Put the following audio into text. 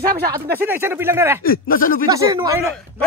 ꯄꯩꯁꯥ, ꯄꯩꯁꯥ ꯑꯗꯨ ꯉꯁꯤꯅ ꯏꯆꯟꯅꯨꯄꯤ ꯂꯛꯅꯔꯦ꯫ ꯅꯆꯟꯅꯨꯄꯤꯗꯨꯕꯨ? ꯉꯁꯤ ꯅꯨꯡꯉꯥꯏꯅ꯫